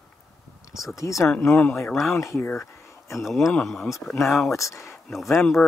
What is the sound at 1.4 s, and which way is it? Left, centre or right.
Speech, left.